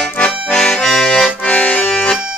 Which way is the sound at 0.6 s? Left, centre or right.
Centre.